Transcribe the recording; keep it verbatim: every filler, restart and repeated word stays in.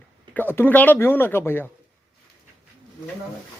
का- तुम्ही काढा, भिवू नका भैया.